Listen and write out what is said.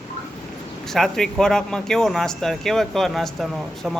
સાત્વિક ખોરાકમાં કેવો નાસ્તા, કેવા કેવા નાસ્તાનો સમાવેશ?